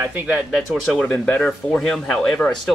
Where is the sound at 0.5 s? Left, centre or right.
Centre.